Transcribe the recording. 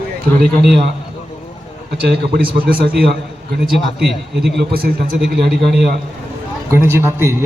तर या ठिकाणी आजच्या या कबड्डी स्पर्धेसाठी गणेशजी नाती हे देखील उपस्थित, त्यांचं देखील या ठिकाणी गणेशजी नाती.